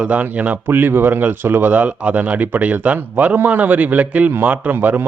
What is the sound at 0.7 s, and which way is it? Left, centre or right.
Speech, right.